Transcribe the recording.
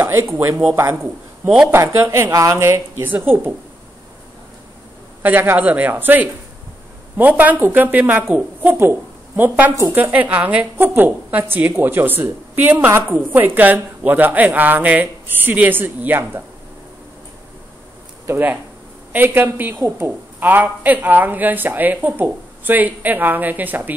A 股为模板股，模板跟 mRNA 也是互补。大家看到这没有？所以模板股跟编码股互补，模板股跟 mRNA 互补，那结果就是编码股会跟我的 mRNA 序列是一样的，对不对？A 跟 B 互补，mRNA 跟小 a 互补，所以 mRNA 跟小 b。